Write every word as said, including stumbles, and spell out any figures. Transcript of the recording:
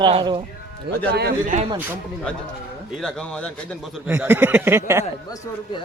હજાર રૂપિયા diamond company. હીરા ઘઉં હજાર કહી દે ને બસો રૂપિયા. બસો રૂપિયા.